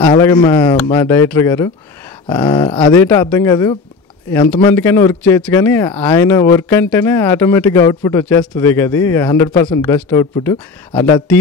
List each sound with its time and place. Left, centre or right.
0.1 s speech: centre
10.9 s speech: centre